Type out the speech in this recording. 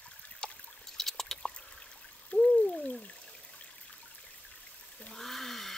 Wow.